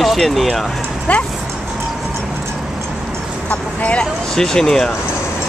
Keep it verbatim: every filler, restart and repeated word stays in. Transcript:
谢谢你啊。来，他不拍了。谢谢你啊。